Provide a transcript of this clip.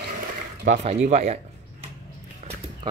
Và phải như vậy ạ.